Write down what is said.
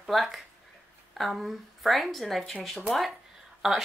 Black frames and they've changed to white.